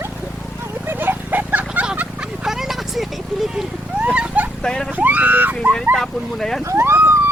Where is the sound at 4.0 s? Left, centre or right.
Centre.